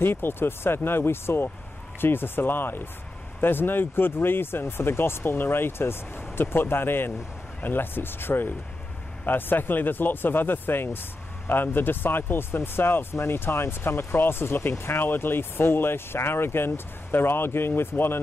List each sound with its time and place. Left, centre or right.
0.0 s speech: left